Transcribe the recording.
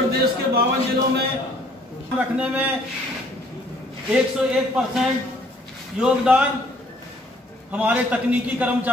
प्रदेश के 52 जिलों में रखने में 101% योगदान हमारे तकनीकी कर्मचारी।